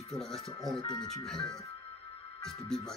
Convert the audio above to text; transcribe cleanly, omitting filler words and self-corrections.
You feel like that's the only thing that you have is to be right.